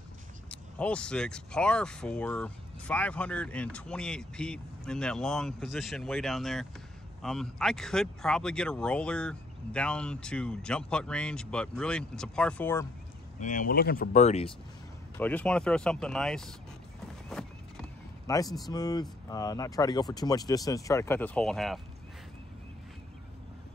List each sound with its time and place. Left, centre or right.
0.5 s speech: centre
13.4 s speech: left
15.1 s speech: centre